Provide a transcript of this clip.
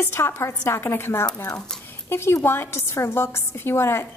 This top part's not going to come out now. If you want, just for looks, if you want to